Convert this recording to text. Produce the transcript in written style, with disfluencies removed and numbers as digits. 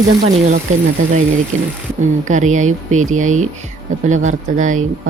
വിധം പണികളൊക്കെ ഇന്നത്തെ കഴിഞ്ഞിരിക്കുന്നു. കറിയായി, ഉപ്പേരിയായി, അതുപോലെ വറുത്തതായി.